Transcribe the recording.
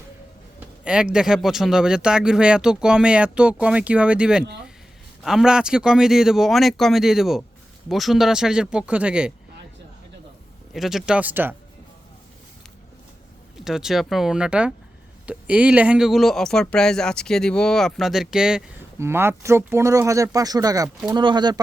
এক দেখায় পছন্দ হবে যে তাকবীর ভাই এত কমে, এত কমে কিভাবে দিবেন? আমরা আজকে কমে দিয়ে দেবো, অনেক কমে দিয়ে দেবো বসুন্ধরা শাড়িজের পক্ষ থেকে। এটা হচ্ছে টপসটা, এটা হচ্ছে আপনার ওড়নাটা। তো এই লেহেঙ্গাগুলো অফার প্রাইস আজকে দিব আপনাদেরকে মাত্র 15,500 টাকা, 15,000।